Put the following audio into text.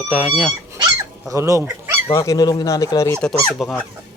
Niya. Nakulong. Baka kinulong ni Nanay Clarita to kasi baka.